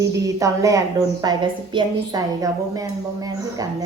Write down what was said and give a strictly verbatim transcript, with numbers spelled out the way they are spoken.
ดีๆ ตอนแรกโดนไปก็สิเปลี่ยนนิสัยก็บ่แม่นบ่แม่นคือกัน.